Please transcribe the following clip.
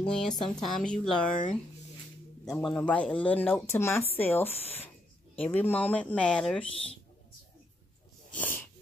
You win, sometimes you learn. I'm going to write a little note to myself. Every moment matters.